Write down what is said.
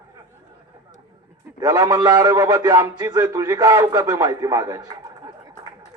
त्याला म्हणलं, अरे बाबा, ती आमचीच आहे, तुझी काय अवकात आहे माहिती मागायची?